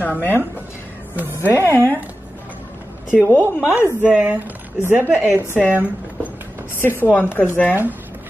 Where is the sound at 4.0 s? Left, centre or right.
Centre.